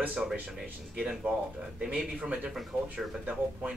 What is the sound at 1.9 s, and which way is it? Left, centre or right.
Speech, right.